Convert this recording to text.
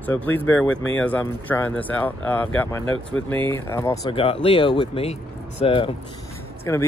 So please bear with me as I'm trying this out. I've got my notes with me. I've also got Leo with me. So it's gonna be